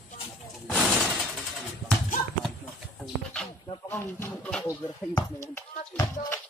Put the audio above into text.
Napakahusay mag-crossover, hayop na yan.